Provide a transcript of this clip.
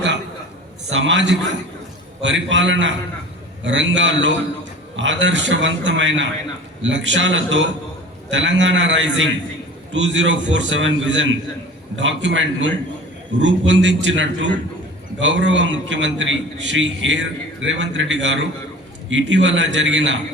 సామాజిక పరిపాలన రంగాల్లో ఆదర్శవంతమైన లక్ష్యాలతో తెలంగాణ రైజింగ్ 2047 విజన్ డాక్యుమెంట్ను రూపొందించినట్లు గౌరవ ముఖ్యమంత్రి శ్రీ ఏ రేవంత్ రెడ్డి గారు ఇటీవల జరిగిన.